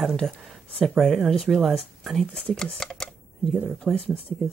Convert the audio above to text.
Having to separate it, and I just realized I need the stickers. I need to get the replacement stickers.